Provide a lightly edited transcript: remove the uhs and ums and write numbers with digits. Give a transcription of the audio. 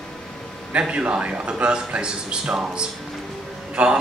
Nebulae are the birthplaces of stars. Vast.